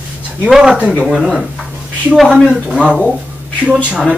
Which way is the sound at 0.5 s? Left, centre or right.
Centre.